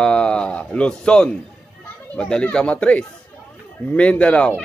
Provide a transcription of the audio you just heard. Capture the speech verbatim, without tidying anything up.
Luzon, madali ka matrace. Mindanao.